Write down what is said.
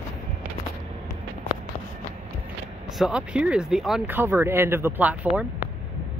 So up here is the uncovered end of the platform.